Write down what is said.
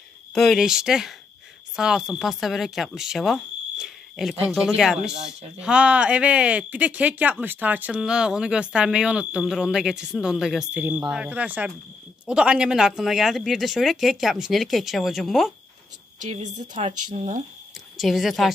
Böyle işte sağ olsun pasta börek yapmış Şevo. Eli kolu dolu gelmiş. Ha evet, bir de kek yapmış tarçınlı. Onu göstermeyi unuttum. Dur onu da getirsin de onu da göstereyim bari. Arkadaşlar o da annemin aklına geldi. Bir de şöyle kek yapmış. Neli kek Şevo'cum bu? Cevizli tarçınlı. Cevizli tarçınlı.